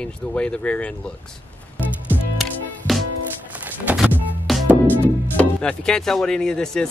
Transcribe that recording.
The way the rear end looks. Now, if you can't tell what any of this is,